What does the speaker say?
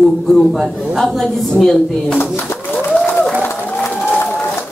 Группа. Аплодисменты им.